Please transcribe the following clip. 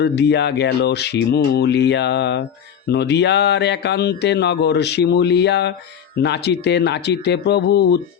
দিয়া গেল শিমুলিয়া। নদিয়ার একান্তে নগর শিমুলিয়া, নাচিতে নাচিতে প্রভু।